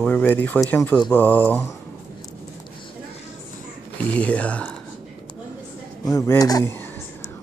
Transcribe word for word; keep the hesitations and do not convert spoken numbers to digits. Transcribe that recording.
We're ready for some football. Yeah. We're ready.